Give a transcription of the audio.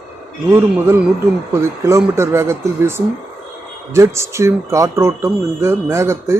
100 முதல் 130 கிலோமீட்டர் வேகத்தில் வீசும் ஜெட் ஸ்ட்ரீம் காற்றோட்டம் இந்த மேகத்தை